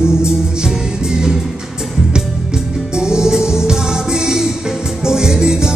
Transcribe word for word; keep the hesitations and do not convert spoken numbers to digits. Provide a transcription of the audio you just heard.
Oh, baby.